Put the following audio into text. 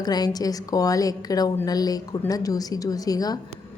Grind చేసుకోవాలి, ఎక్కడ ఉండలు లేకుండా జ్యూసీ జ్యూసీగా.